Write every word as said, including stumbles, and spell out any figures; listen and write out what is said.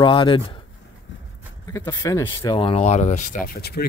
Rotted. Look at the finish still on a lot of this stuff. It's pretty